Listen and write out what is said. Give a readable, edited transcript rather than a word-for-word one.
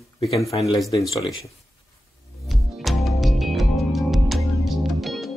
We can finalize the installation.